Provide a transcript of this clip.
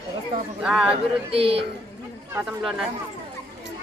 ఆ అభివృద్ధి పథంలో.